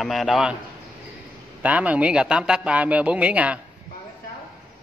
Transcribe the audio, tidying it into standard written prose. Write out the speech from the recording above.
Mà đâu à? 8 miếng gạch 8 tắc 34 miếng à.